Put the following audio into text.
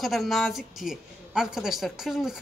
Kadar nazik ki arkadaşlar, kırılı.